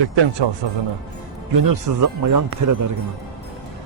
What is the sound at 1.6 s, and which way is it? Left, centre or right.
Speech, right.